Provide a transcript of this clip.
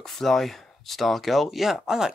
Fly, Stargirl. Yeah, I like.